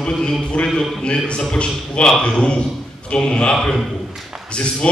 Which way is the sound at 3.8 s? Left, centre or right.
Centre.